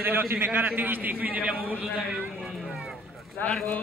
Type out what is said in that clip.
Delle ottime caratteristiche, quindi abbiamo voluto dare un largo.